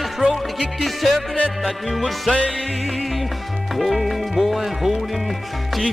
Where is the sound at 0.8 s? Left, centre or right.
Centre.